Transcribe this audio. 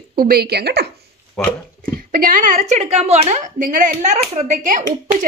ഉപയോഗിക്കാം കേട്ടോ. അപ്പൊ ഞാൻ അരച്ചെടുക്കാൻ പോവാണ്. നിങ്ങളുടെ എല്ലാവരുടെ ശ്രദ്ധയ്ക്ക് ഉപ്പ്.